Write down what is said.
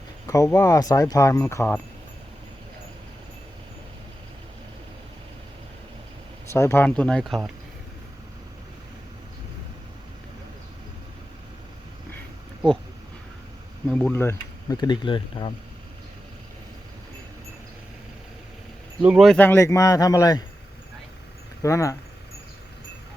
เขาว่าสายพานมันขาด สายพานตัวไหนขาด โอ้ ไม่บุญเลย ไม่กระดิกเลยนะครับ ลุงโรยสั่งเหล็กมาทำอะไร ตัวนั้นอ่ะ